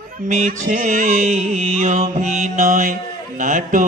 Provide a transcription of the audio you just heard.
মিছে অভিনয় নাটক।